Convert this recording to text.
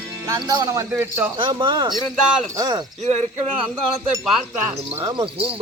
நந்தவனம் வந்து விட்டோம். ஆமா. இருந்தாலும் இது இருக்கிற நந்தவனத்தை பார்த்தா மாமா சூம்.